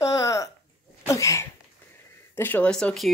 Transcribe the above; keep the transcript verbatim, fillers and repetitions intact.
Uh, okay. This stroller is so cute.